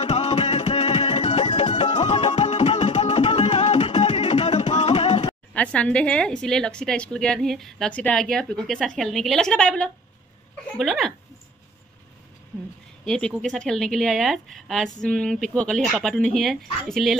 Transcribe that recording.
आज संडे है, इसीलिए लक्षिता स्कूल गया नहीं। लक्षिता आ गया पिकू के साथ खेलने के लिए। लक्षिता बाय बोलो, बोलो ना। ये पिकू के साथ खेलने के लिए आया आज। आज पिकू अकेले है, पापा तो नहीं है, इसीलिए।